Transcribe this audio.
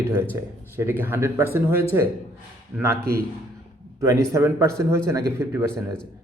হয়েছে, সেটা কি 100% হয়েছে, নাকি 27% হয়েছে, নাকি 50% হয়েছে?